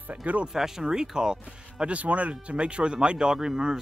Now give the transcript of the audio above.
Good old-fashioned recall. I just wanted to make sure that my dog remembers.